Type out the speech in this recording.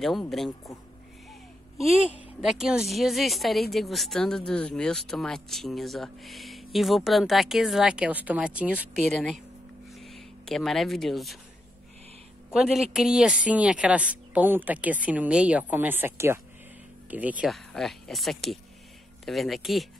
Branco. E daqui uns dias eu estarei degustando dos meus tomatinhos, ó. E vou plantar aqueles lá, que é os tomatinhos pera, né? Que é maravilhoso. Quando ele cria, assim, aquelas pontas aqui, assim, no meio, ó. Começa aqui, ó. Quer ver aqui, ó? Ó, essa aqui. Tá vendo aqui?